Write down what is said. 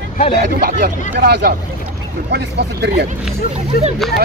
بحال هادو بعضياتكم في رازار بحال l'espace الدريات.